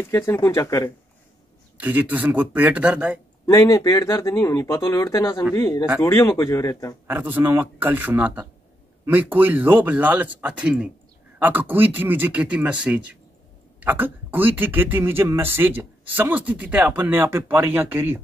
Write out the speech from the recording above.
के कोन चक्कर है? कि जी तुसन कोई पेट दर्द है? नहीं नहीं, पेट दर्द नहीं होनी, पतो लोड़ते ना सन भी स्टूडियो में कुछ हो रहता। अरे तुसन वहाँ कल सुनाता मैं कोई लोभ लालच अथी नहीं। अक कोई थी मुझे कहती मैसेज, अक कोई थी कहती मुझे मैसेज, समझती थी ते अपने आप परियां केरी।